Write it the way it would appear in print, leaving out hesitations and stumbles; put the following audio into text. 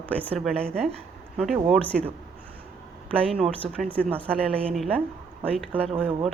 ಹೆಸರು ಬೇಳೆ ಇದೆ ನೋಡಿ. ಓಟ್ಸ್ ಇದು plain oats friends. ಇದು ಮಸಾಲೆ ಎಲ್ಲ ಏನಿಲ್ಲ, white colour oats.